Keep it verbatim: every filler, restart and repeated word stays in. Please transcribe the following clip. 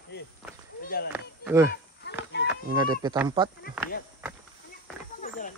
Eh, ini D P tempat.